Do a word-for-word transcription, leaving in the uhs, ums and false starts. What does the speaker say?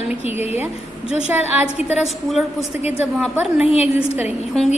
में की गई है, जो शायद आज की तरह स्कूल और पुस्तकें जब वहाँ पर नहीं एग्जिस्ट करेंगी, होंगी।